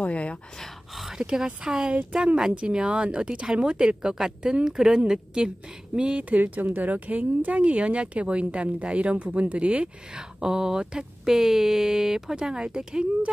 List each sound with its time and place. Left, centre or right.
0.0 s speech: left
0.9 s a sound: centre
1.2 s speech: centre